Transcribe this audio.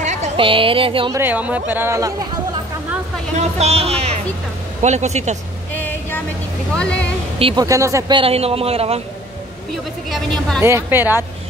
Espérese, hombre, vamos a esperar a la... He dejado la canasta y ya no. ¿Cuáles cositas? Ya metí frijoles. ¿Y por qué no se espera y no vamos a grabar? Yo pensé que ya venían para acá. Esperad.